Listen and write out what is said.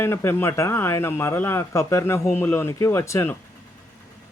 పిమ్మట ఆయన మరల కపెర్నహూములోనికి వచ్చెను.